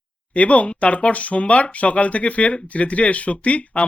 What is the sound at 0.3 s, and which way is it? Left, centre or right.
Speech, left.